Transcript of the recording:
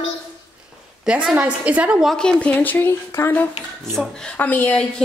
That's a nice, is that a walk-in pantry, kind of? Yeah. So, I mean, yeah, you can't.